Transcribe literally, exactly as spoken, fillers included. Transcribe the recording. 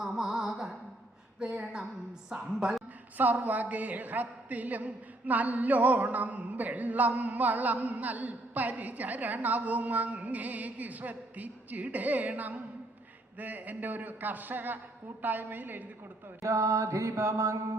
മാകാൻ വേണം സമ്പൽ. സർവഗേഹത്തിലും നല്ലോണം വെള്ളം വളം നൽപരിചരണവും അങ്ങേക്ക് ശ്രദ്ധിച്ചിടേണം. ഇത് എന്റെ ഒരു കർഷക കൂട്ടായ്മയിൽ എഴുതി കൊടുത്ത ഒരു അധിപമ.